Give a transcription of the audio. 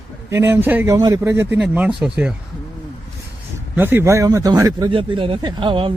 એને એમ છે કે અમારી પ્રજાતિના જ માણસો છે. નથી ભાઈ, અમે તમારી પ્રજાતિના નથી. હા.